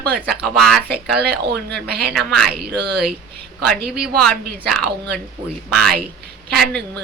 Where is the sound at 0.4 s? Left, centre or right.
Centre.